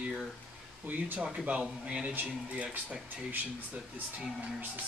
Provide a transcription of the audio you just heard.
Year. Will you talk about managing the expectations that this team enters the